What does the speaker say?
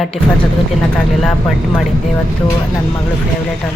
Tiffin ಸದ್ಗೂ ತಿನ್ನೋಕ್ಕಾಗಲಿಲ್ಲ, ಪಡ್ಡು ಮಾಡಿದ್ದೆ ಇವತ್ತು, ನನ್ನ ಮಗಳು ಫೇವ್ರೇಟ್.